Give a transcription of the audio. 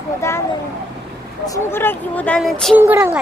친구라기보다는 친구랑.